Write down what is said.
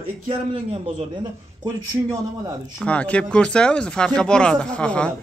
2,5 millionga ham bozorda. Endi qo'yni tushungan odam oladi. Ha, kelib ko'rsa o'zi farqi boradi. Ha.